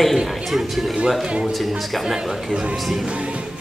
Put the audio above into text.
Main activity that you work towards in the Scout Network is obviously